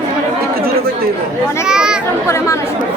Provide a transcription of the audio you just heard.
একটু জোরে কইতে হইব। অনেক পরিশ্রম করে মানুষ।